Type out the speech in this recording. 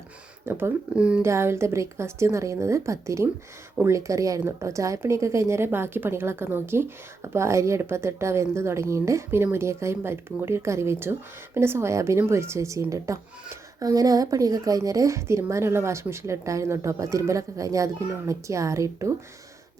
അപ്പം രാവിലത്തെ ബ്രേക്ക്ഫാസ്റ്റ് എന്ന് പറയുന്നത് പത്തിരിയും ഉള്ളിക്കറിയായിരുന്നു കേട്ടോ. ചായപ്പണിയൊക്കെ കഴിഞ്ഞാൽ ബാക്കി പണികളൊക്കെ നോക്കി. അപ്പോൾ അരി അടുപ്പത്തിട്ട് വെന്ത് തുടങ്ങിയിട്ടുണ്ട്. പിന്നെ മുരിങ്ങക്കായും പരിപ്പും കൂടി ഒരു കറി വെച്ചു. പിന്നെ സോയാബീനും പൊരിച്ച് വെച്ചിട്ടുണ്ട് കേട്ടോ. അങ്ങനെ ആ പണിയൊക്കെ കഴിഞ്ഞാൽ തിരുമ്പാനുള്ള വാഷിംഗ് മെഷീനിലിട്ടായിരുന്നു കേട്ടോ. അപ്പോൾ തിരുമ്പലൊക്കെ കഴിഞ്ഞാൽ അത് പിന്നെ ഉണക്കി ആറിയിട്ടു.